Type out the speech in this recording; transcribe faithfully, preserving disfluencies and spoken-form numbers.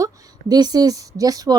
This is just for.